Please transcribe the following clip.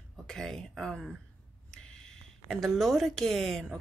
Okay, and the Lord again.